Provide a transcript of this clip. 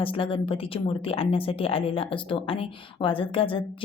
गणपतीची मूर्ती आणण्यासाठी आलेला असतो आणि वाजत गाजत.